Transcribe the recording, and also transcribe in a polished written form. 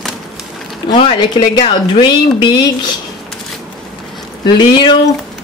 Olha que legal. Dream Big Little.